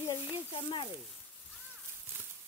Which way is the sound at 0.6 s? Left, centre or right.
Left.